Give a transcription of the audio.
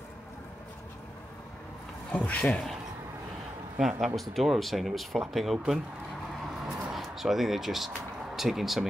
Oh shit. That was the door I was saying it was flapping open. So I think they're just taking something.